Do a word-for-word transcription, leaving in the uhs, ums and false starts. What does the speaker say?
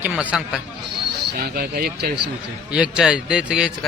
किंमत सांगताय? सांगाय का एक चाळीस सांगतो. एक चाळीस. द्यायचं घ्यायचं?